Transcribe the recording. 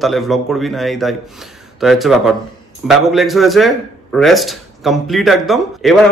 তাহলে ভ্লগ করবি না, এই তাই। তো হচ্ছে ব্যাপার, ব্যাপক লেগস হয়েছে, রেস্ট কমপ্লিট একদম। এবার।